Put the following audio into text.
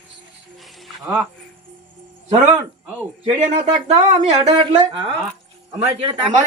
હા. સરવણ, હઉ. ચેડિયા ના તાકતા હો, અમે હડા એટલે. હા, અમારે ચેડે. અમારે.